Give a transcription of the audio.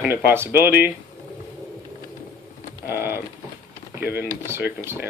Definite possibility, given the circumstances.